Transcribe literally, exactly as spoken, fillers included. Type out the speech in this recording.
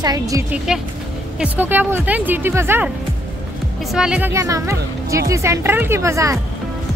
Side GT के, इसको क्या बोलते हैं, जीटी बाजार। इस वाले का क्या नाम है, जीटी सेंट्रल की बाजार।